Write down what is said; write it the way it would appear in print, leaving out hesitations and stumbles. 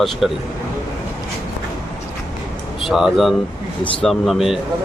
সন্ত্রাসকারী শাহজাহান ইসলাম নামে।